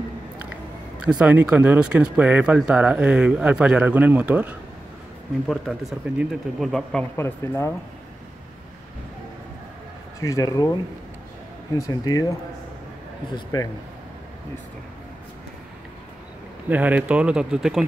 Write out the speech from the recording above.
Estaba indicándonos que nos puede faltar al fallar algo en el motor. Muy importante estar pendiente. Entonces vamos para este lado. Switch de run, encendido y su espejo. Listo. Dejaré todos los datos de contacto.